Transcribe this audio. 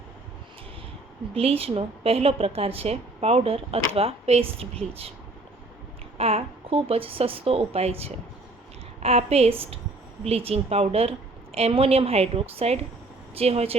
બ્લીચનો પહેલો પ્રકાર છે પાવડર અથવા પેસ્ટ બ્લીચ. આ ખૂબ જ સસ્તો ઉપાય છે. આ paste bleaching powder, ammonium hydroxide જે હોય છે.